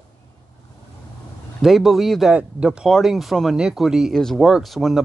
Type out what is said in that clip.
They believe that departing from iniquity is works when the